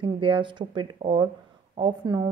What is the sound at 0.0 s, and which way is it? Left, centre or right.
A woman's voice, right.